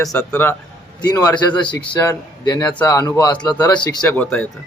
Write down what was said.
17 3 वर्षाचं शिक्षण देण्याचा अनुभव असला तरच शिक्षक होता येतं.